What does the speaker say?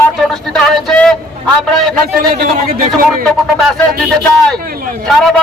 অনুষ্ঠিত হয়েছে। আমরা এখান থেকে কিছু গুরুত্বপূর্ণ মেসেজ দিতে চাই। সারা।